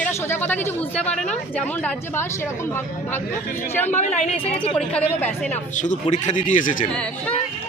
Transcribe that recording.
এরা সোজা কথা কিছু বুঝতে পারে না, যেমন রাজ্যে বাস সেরকম ভাগ্য, সেরকমভাবে লাইনে এসে গেছি, পরীক্ষা দেবো, ব্যাসে না। শুধু পরীক্ষা দিতে এসেছেন? হ্যাঁ।